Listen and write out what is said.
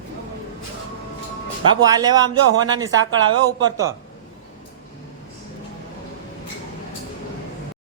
બાપુ, આ લેવા આમ જો, હોનાની સાંકળ આવે ઉપર તો.